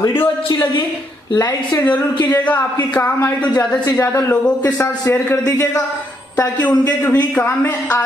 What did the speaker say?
Video अच्छी लगी like से जरूर कीजिएगा, आपकी काम आई तो ज्यादा से ज्यादा लोगों के साथ शेयर कर दीजिएगा ताकि उनके भी काम में आ।